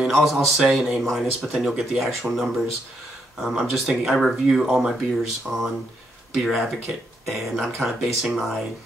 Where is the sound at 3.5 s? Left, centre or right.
Centre.